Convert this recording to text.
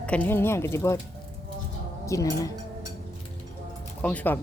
คันเฮือนเฮียงก็สิบ่กินนั่นนะ ของชอบ